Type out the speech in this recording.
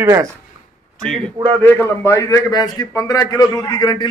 भैंस पीठ पूरा देख, लंबाई देख भैंस की, 15 किलो दूध की गारंटी।